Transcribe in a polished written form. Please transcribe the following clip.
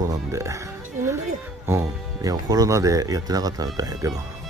なんで。 9年ぶり。うん。いや、コロナでやってなかったみたいやけど。